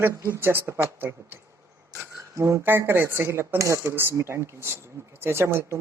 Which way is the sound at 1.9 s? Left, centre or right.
Right.